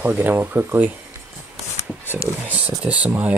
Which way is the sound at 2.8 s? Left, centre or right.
Right.